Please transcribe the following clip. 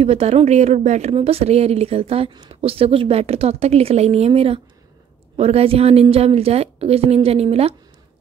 बता रहा हूँ, रेयर और बेटर में बस रेयर ही निकलता है, उससे कुछ बेटर तो अब तक निकला ही नहीं है मेरा। और गाइस यहाँ निंजा मिल जाए, गाइस निंजा नहीं मिला।